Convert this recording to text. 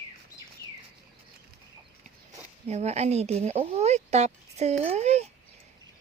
เดี๋ยวว่าอันนี้ดิน โอ้ย ตับเสือ